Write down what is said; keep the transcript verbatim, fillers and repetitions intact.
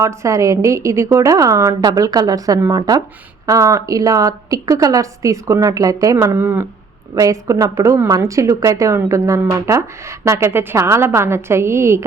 Third sari అండి. ఇది కూడా డబుల్ కలర్స్ అనమాట. ఇలా థిక్ కలర్స్ తీసుకున్నట్లయితే మనం వేసుకున్నప్పుడు మంచి లుక్ అయితే ఉంటుందన్నమాట. నాకైతే చాలా బాగా నచ్చాయి.